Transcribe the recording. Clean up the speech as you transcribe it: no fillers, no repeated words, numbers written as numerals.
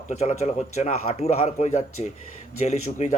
চলাচল হচ্ছে না, হাঁটুর হাড় ক্ষয়ে যাচ্ছে, জেলি শুকিয়ে।